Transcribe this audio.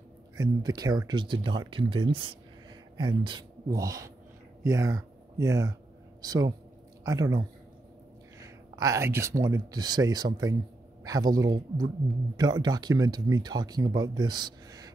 And the characters did not convince. And, well, yeah. So, I don't know. I just wanted to say something, have a little document of me talking about this.